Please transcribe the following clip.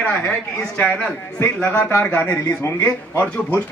है कि इस चैनल से लगातार गाने रिलीज होंगे और जो भोजपुरी।